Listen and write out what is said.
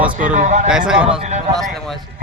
प्रवास करून काय सांगा? असल्यामुळे.